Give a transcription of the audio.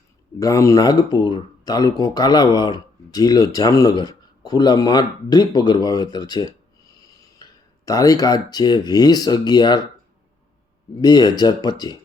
ગામ નાગપુર, તાલુકો કાલાવાડ, જિલ્લો જામનગર. ખુલ્લામાં ડ્રીપ વગર વાવેતર છે. તારીખ આજ છે 20/11/2025.